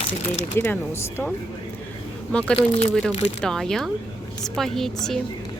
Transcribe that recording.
39,90. Макаронні вироби Тая спагетті.